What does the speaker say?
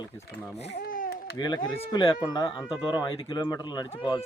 ఇస్తున్నాము. వీళ్ళకి రిస్క్ లేకుండా అంత దూరం 5 కిలోమీటర్లు నడిచిపోవాల్సిన.